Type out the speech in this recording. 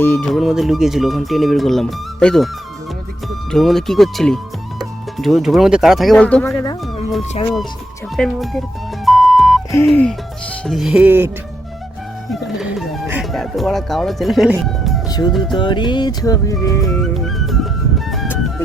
এই ঝোপের মধ্যে লুকিয়েছিল, ওখান টেনে বের করলাম, তাই তো? ঝোপের মধ্যে কি করছিলি? ঝোপের মধ্যে কারা থাকে বলতো? আমাকে দাও, আমি বলছি ঝোপের মধ্যে। শিট, এত বড় কাওড়া ছেলে ফেলে। শুধু তোরই ছবি রে।